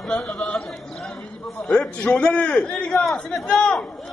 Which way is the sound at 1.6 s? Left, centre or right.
Left.